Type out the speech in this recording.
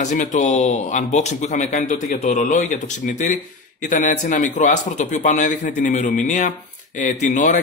Μαζί με το unboxing που είχαμε κάνει τότε για το ρολόι, για το ξυπνητήρι, ήταν έτσι ένα μικρό άσπρο το οποίο πάνω έδειχνε την ημερομηνία, την ώρα.